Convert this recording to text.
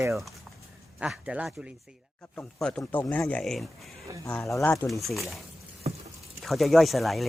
อ่ะจะราดจุลินทรีย์แล้วครับตรงเปิดตรงๆนะฮะอย่าเอ็น เราราดจุลินทรีย์เลย เขาจะย่อยสลายเร็ว